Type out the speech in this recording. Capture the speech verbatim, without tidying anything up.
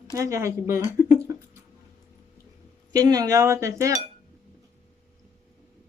แล้วจะให้สิเบิ่ง กินอย่างเดียวว่าแต่แซ่บ